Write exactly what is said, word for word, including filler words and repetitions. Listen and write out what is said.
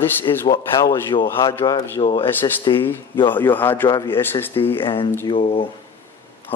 This is what powers your hard drives, your S S D, your, your hard drive, your S S D, and your...